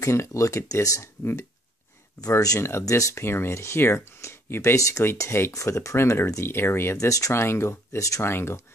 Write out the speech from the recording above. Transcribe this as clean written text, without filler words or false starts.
You can look at this version of this pyramid here. You basically take for the perimeter the area of this triangle, this triangle,